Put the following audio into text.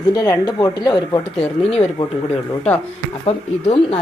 ഇതിന്റെ 2 പോട്ടിൽ ഒരു പോട്ട് തീർന്നു, ഇനി ഒരു പോട്ടും കൂടി ഉള്ളൂ കേട്ടോ. അപ്പം ഇതും.